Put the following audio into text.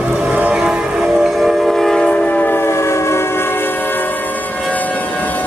(no speech)